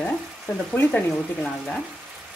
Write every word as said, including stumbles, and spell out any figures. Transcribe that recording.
So இந்த புளி தண்ணியை ஊற்றிக்கலாம் அதில்.